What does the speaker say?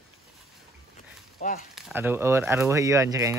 Wah. Aru, aru iyan cek.